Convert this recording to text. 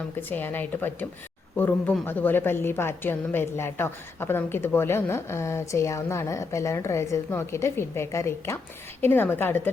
നമുക്ക് ചെയ്യാനായിട്ട് പറ്റും. ഉറുമ്പും അതുപോലെ പല്ലി പാറ്റയൊന്നും വരില്ല കേട്ടോ. അപ്പോൾ നമുക്കിതുപോലെ ഒന്ന് ചെയ്യാവുന്നതാണ്. അപ്പോൾ എല്ലാവരും ട്രൈ ചെയ്ത് നോക്കിയിട്ട് ഫീഡ്ബാക്ക് അറിയിക്കാം. ഇനി നമുക്ക് അടുത്ത